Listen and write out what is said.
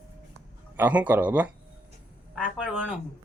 આ શું કરો બા? પાપડ વણું.